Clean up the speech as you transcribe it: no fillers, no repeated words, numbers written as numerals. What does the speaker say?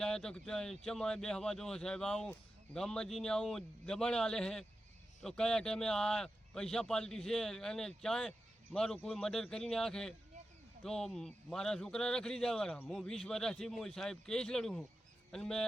તો ચમા બેહવા દો સાહેબ, આવું ગામમાં જઈને આવું દબાણ આલે છે તો કયા ટાઈમે આ પૈસા પાલટી છે અને ચાય મારું કોઈ મર્ડર કરી નાખે તો મારા છોકરા રખડી જવાના. હું 20 વર્ષથી હું સાહેબ કેસ લડું છું અને મેં.